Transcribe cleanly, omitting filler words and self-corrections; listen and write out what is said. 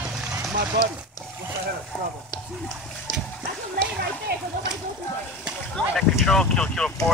My buddy. Wish I had a shovel. I can lay right there so nobody goes through there. Control, Kilo Kilo 4.